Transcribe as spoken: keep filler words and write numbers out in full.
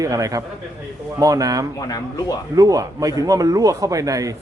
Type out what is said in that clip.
รียกอะไรครับ หม้อน้ำ หม้อน้ำรั่ว รั่วหมายถึงว่ามันรั่วเข้าไปใน